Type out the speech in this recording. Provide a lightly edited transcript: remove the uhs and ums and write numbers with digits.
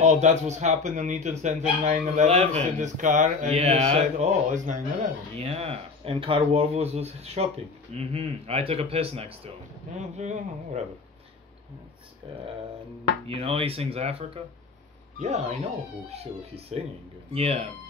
Oh, that's what's happened on Eaton Center 9/11. 11. You see this car and you said, oh, it's 9/11. Yeah. And Carl Wolf was shopping. Mm-hmm. I took a piss next to him. Whatever. You know he sings Africa? Yeah, I know who he's singing. Yeah.